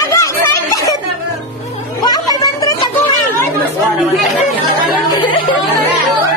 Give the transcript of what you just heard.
Excited! Wow, 500 ako eh!